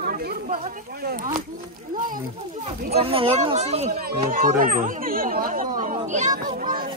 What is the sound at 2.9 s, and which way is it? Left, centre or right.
A child's voice, right.